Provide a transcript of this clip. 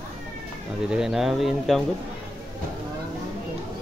Di na income good.